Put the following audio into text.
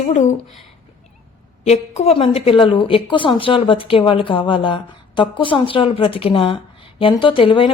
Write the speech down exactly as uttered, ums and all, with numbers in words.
శివుడు ఎక్కువ మంది పిల్లలు ఎక్కువ సంవత్సరాలు బతికే వాళ్ళు కావాలా, తక్కువ సంవత్సరాలు బ్రతికినా ఎంతో తెలివైన.